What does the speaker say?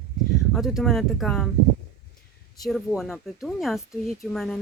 А тут у мене така червона петуня стоїть у мене.